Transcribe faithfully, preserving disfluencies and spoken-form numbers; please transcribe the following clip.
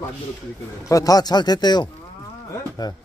다 잘 됐대요. 네.